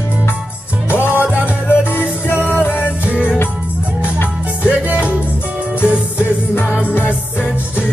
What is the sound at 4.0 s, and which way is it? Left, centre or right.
Music, left.